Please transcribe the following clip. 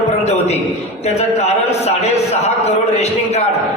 पर्यंत होती. त्याचं कारण 6.5 करोड रेशनिंग कार्ड.